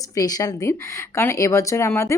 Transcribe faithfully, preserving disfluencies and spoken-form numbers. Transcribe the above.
Special দিন, কারণ এবছর আমাদের।